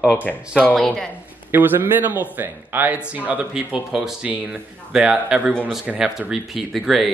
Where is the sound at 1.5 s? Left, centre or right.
Right; by 7.0 s centre.